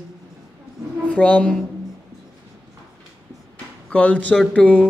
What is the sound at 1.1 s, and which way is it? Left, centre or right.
Speech, centre.